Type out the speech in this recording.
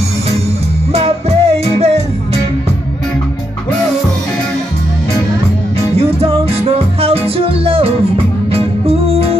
My baby, oh, you don't know how to love me. Ooh.